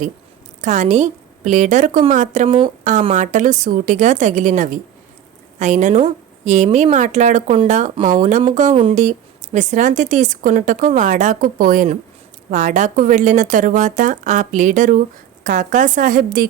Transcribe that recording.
కానీ ప్లీడరుకు మాత్రము ఆ మాటలు సూటిగా తగిలినవి. అయినను ఏమీ మాట్లాడకుండా మౌనముగా ఉండి విశ్రాంతి తీసుకొనుటకు వాడాకు పోయెను. వాడాకు వెళ్ళిన తరువాత ఆ ప్లీడరు కాకాసాహెబ్.